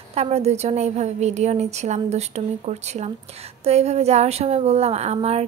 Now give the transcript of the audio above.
তো আমরা দুজনে এইভাবে ভিডিও নিচ্ছিলাম, দুষ্টুমি করছিলাম। তো এইভাবে যাওয়ার সময় বললাম আমার